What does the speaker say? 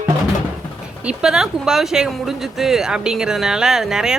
இப்போ தான் கும்பாபிஷேகம் முடிஞ்சுது அப்படிங்கிறதுனால நிறையா.